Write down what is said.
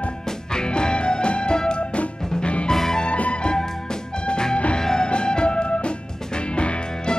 (no speech)